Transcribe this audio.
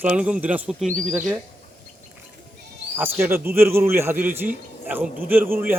আসসালামু আলাইকুম, দিনাজপুর তুহিন টিভি থেকে আজকে একটা দুধের গরুলি হাজির হয়েছি। এখন দুধের গরুলি।